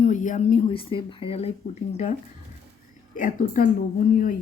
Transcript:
Yummy হয়েছে viral এই পুডিংটা, এতটা লোভনীয়।